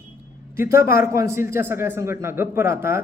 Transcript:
तिथं बार कौन्सिलच्या सगळ्या संघटना गप्प राहतात.